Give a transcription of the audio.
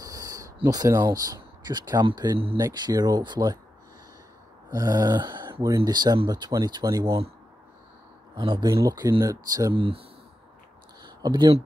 Nothing else, just camping next year hopefully. We're in December 2021, and I've been looking at I've been